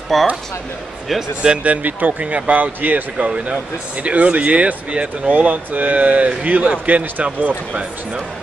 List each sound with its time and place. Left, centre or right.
0.1 s speech: centre
1.6 s speech: right